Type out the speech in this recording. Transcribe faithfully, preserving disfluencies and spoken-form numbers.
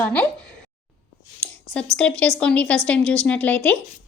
Channel. Subscribe చేసుకోండి first time చూసినట్లయితే.